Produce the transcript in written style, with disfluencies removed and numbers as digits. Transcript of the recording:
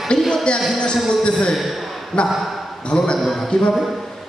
এর মধ্যে একজন এসে বলতেছে, না ভালো লাগলো না। কিভাবে?